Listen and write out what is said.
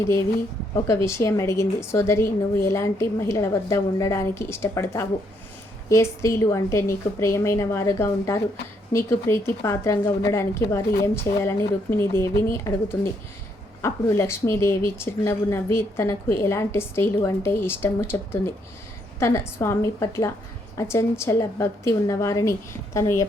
దేవి ఒక విషయం అడిగింది. సోదరి, నువ్వు ఎలాంటి మహిళల వద్ద ఉండడానికి ఇష్టపడతావు? ఏ స్త్రీలు అంటే నీకు ప్రియమైన వారుగా ఉంటారు? నీకు ప్రీతిపాత్రంగా ఉండడానికి వారు ఏం చేయాలని రుక్మిణీదేవిని అడుగుతుంది. అప్పుడు లక్ష్మీదేవి చిరునవ్వు నవ్వి తనకు ఎలాంటి స్త్రీలు అంటే ఇష్టమో చెప్తుంది. తన స్వామి పట్ల అచంచల భక్తి ఉన్నవారిని తను.